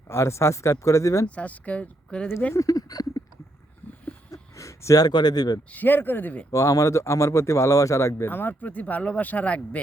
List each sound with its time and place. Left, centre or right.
0.1 s speech: left
1.4 s speech: centre
2.6 s a sound: left
4.3 s a sound: left
5.0 s speech: left
5.7 s speech: left
6.5 s speech: left
8.3 s speech: left